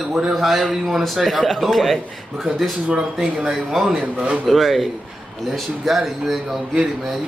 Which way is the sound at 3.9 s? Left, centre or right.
Right.